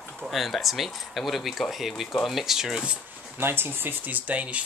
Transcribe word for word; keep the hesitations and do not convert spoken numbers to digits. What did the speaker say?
And back to me. And what have we got here? We've got a mixture of nineteen fifties Danish.